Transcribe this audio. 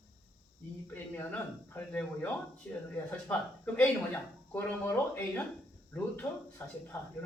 2 빼면은 8 되고요. 7에서 예, 48. 그럼 A는 뭐냐? 그러므로 A는 루트 48.